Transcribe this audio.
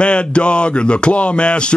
Mad Dog or the Clawmaster.